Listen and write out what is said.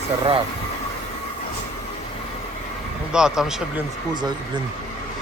Це рак. Ну да, там ще, блін, в кузові, блін.